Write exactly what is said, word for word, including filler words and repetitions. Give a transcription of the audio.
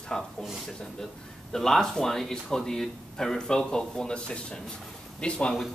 Top coordinate system. The, the last one is called the perifocal coordinate systems. This one we